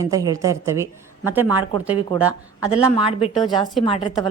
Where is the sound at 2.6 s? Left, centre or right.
Centre.